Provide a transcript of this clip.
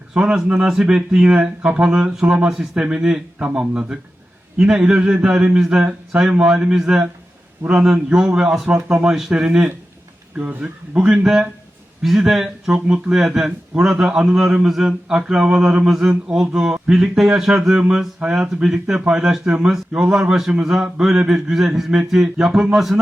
Sonrasında nasip etti, yine kapalı sulama sistemini tamamladık. Yine İl Özel İdaremizle, Sayın Valimizle buranın yol ve asfaltlama işlerini gördük. Bugün de bizi de çok mutlu eden, burada anılarımızın, akrabalarımızın olduğu, birlikte yaşadığımız, hayatı birlikte paylaştığımız yollar başımıza böyle bir güzel hizmeti yapılmasına.